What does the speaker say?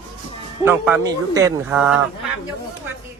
น้องปามี่อยุเต้นครับ ปามยกมือสวัสดี